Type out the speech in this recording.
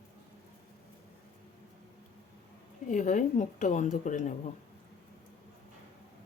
এইভাবে মুখটা বন্ধ করে নেব।